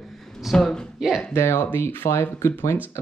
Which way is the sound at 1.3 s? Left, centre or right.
Left.